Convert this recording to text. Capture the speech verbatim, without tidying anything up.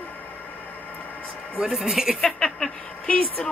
What is it? Peace to the